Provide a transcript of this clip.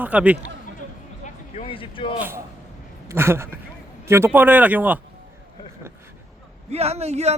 까비. 기용이 집중. 기용 똑바로 해라, 기용아. 위에 한 명, 위에 한.